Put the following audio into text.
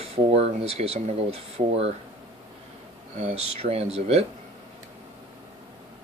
Four, in this case I'm going to go with 4 strands of it.